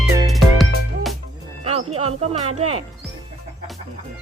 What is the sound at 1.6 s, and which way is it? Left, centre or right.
Music, right.